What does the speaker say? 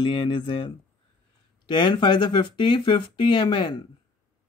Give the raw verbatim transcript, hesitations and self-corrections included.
N is there. ten five the fifty, fifty M N.